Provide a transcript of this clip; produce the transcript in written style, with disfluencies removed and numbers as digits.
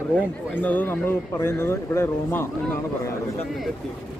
Rome എന്നത് നമ്മൾ പറയുന്നത് ഇവിടെ റോമ എന്നാണ് പറയാറുള്ളത്.